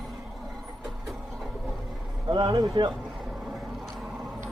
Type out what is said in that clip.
അതാണ് വിഷയം.